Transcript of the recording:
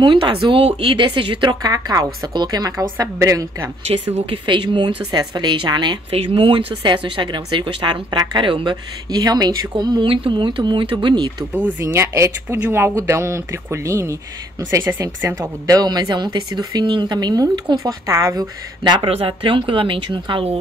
Muito azul e decidi trocar a calça. Coloquei uma calça branca. Esse look fez muito sucesso, falei já, né? Fez muito sucesso no Instagram, vocês gostaram pra caramba. E realmente ficou muito, muito, muito bonito. Blusinha é tipo de um algodão, um tricoline. Não sei se é 100% algodão, mas é um tecido fininho também, muito confortável. Dá pra usar tranquilamente no calor.